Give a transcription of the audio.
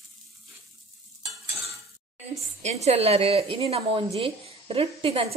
Friends ಎಂಚೆಲ್ಲರು ಇನಿ ನಮ್ಮ ಒಂಜಿ ರೊಟ್ಟಿ.